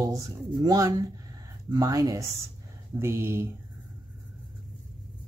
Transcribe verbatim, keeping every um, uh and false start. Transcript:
One minus the